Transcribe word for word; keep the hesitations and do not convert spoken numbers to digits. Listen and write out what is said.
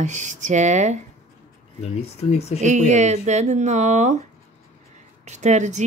No nic tu nie chce się pojawić. Jeden, no. czterdzieści.